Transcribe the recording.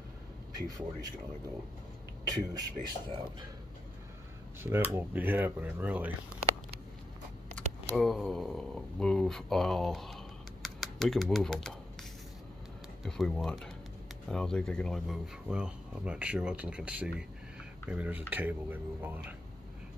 P40s can only go 2 spaces out. So that won't be happening, really. Oh, move all. We can move them if we want. I don't think they can only move. Well, I'm not sure. We'll have to look and see. Maybe there's a table they move on.